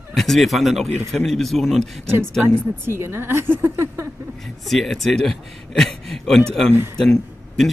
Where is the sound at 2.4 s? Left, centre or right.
Right.